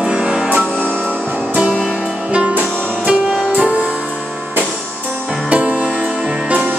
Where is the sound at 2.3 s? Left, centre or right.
Right.